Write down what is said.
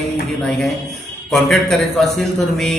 हे नाही आहे. कॉन्टॅक्ट करायचं असेल तर मी.